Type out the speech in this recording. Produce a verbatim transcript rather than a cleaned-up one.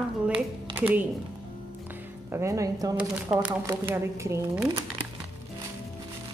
Alecrim. Tá vendo? Então, nós vamos colocar um pouco de alecrim.